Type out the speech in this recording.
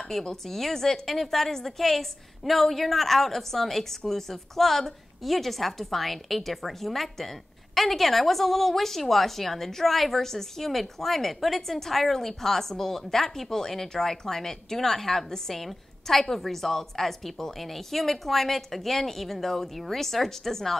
Be able to use it, and if that is the case, no, you're not out of some exclusive club, you just have to find a different humectant. And again, I was a little wishy-washy on the dry versus humid climate, but it's entirely possible that people in a dry climate do not have the same type of results as people in a humid climate. Again, even though the research does not